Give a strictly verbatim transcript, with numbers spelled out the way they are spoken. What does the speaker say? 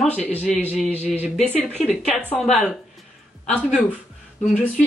J'ai baissé le prix de quatre cents balles. Un truc de ouf. Donc je suis